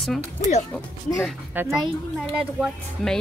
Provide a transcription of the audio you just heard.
Oula. Oh, attends. Maïli maladroite.